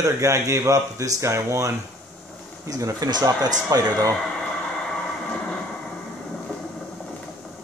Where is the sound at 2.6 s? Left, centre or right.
Right.